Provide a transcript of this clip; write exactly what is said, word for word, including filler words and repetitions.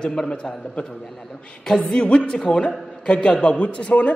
መጀመር መቻል አለበት ነው እያልን ያለ ነው። ከዚህ ውጭ ከሆነ፣ ከህግ አግባብ ውጭ ስለሆነ።